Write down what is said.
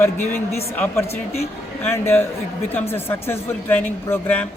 For giving this opportunity, and it becomes a successful training program.